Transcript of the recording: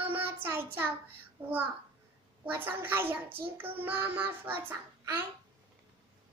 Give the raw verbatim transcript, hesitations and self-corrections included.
妈在叫我，我张开眼睛跟妈妈说早安。